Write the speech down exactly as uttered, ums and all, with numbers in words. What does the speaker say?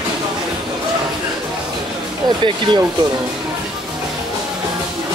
To je pěkný auto, no.